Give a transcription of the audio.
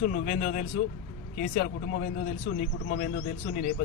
నువ్వేందో తెలుసు, కేసీఆర్ కుటుంబం ఏందో తెలుసు, నీ కుటుంబం ఏందో తెలుసు, నీ నేపథ్యం.